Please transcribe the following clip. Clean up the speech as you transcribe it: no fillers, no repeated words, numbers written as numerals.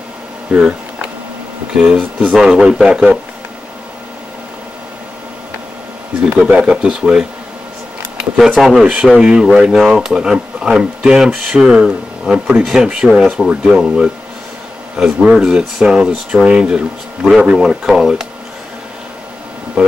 Here. Okay, this is on his way back up. He's going to go back up this way. But that's all I'm going to show you right now. But I'm damn sure, I'm pretty damn sure that's what we're dealing with. As weird as it sounds, as strange, as whatever you want to call it. But